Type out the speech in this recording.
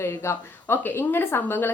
കഴുകാം. Okay, ഇങ്ങനെ സംഭവങ്ങൾ.